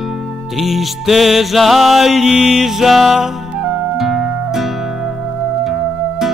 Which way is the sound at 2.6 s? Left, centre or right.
Centre.